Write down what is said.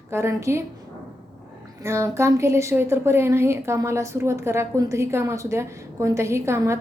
कारण की काम केल्याशिवाय तर पर्याय नाही. कामाला सुरुवात करा, कोणतंही काम असू द्या, कोणत्याही कामात.